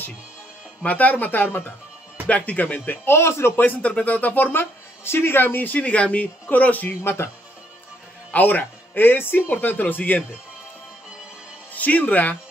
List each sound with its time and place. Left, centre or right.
0.8 s speech: left
3.1 s speech: left
3.6 s speech: left
7.0 s speech: left
8.3 s speech: left
11.7 s speech: left